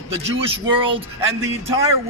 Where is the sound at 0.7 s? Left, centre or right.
Centre.